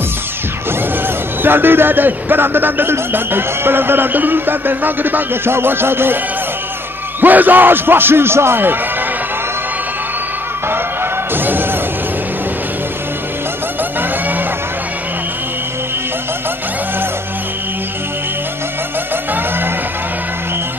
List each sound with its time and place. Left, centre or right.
1.0 s a man's voice: right
7.2 s a man's voice: right
11.3 s music: right